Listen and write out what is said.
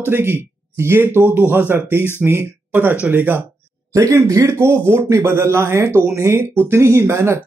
उतरेगी, ये तो 2023 में पता चलेगा। लेकिन भीड़ को वोट में बदलना है तो उन्हें उतनी ही मेहनत।